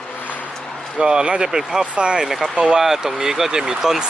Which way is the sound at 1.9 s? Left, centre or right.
Right.